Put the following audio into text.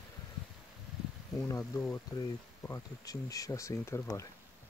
1, 2, 3, 4, 5, 6 intervale.